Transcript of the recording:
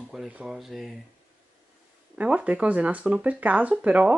Quelle cose. A volte le cose nascono per caso, però.